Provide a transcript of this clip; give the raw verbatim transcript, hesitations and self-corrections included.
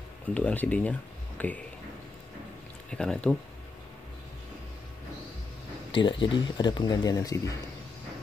Untuk L C D-nya oke. Oleh karena itu tidak jadi ada penggantian L C D.